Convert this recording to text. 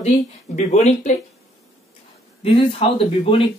The bubonic plague. This is how the bubonic